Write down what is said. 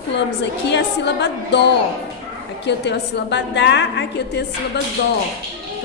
Pulamos aqui a sílaba dó. Aqui eu tenho a sílaba dá, aqui eu tenho a sílaba dó.